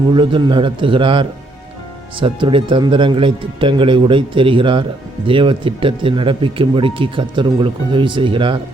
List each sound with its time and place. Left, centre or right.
0.1 s a man's voice: centre